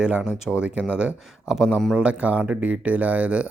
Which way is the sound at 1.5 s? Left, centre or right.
Centre.